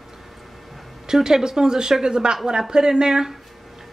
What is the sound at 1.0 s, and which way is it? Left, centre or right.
Speech, centre.